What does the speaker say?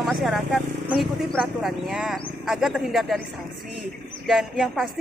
Masyarakat mengikuti peraturannya agar terhindar dari sanksi. Dan yang pasti.